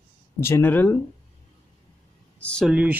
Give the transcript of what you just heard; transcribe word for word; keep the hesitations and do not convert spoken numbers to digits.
General solution.